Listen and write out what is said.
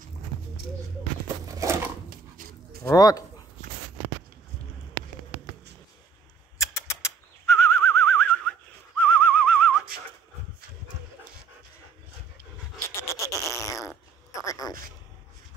روكي.